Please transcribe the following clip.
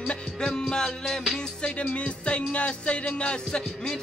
ဘယ်မှာလဲ။ မင်းစိတ်တဲ့ မင်းစိတ် ငါစိတ်တဲ့ ငါစိတ် မင်း။